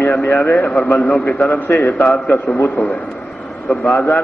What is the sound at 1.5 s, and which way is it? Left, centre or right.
A man's voice, left.